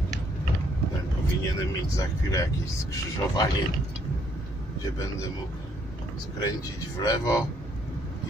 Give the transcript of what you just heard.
No, powinienem mieć za chwilę jakieś skrzyżowanie, gdzie będę mógł skręcić w lewo.